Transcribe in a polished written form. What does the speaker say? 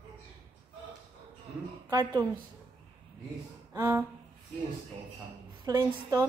Cartoons. These Flintstone family. Flintstone.